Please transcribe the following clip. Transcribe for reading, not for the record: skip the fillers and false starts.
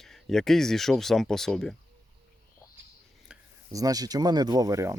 який зійшов сам по собі. Значить, у мене два варіанти.